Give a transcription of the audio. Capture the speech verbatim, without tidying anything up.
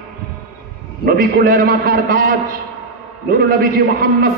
নবীকুলের মাথার তাজ নূর নবীজি মুহাম্মদ।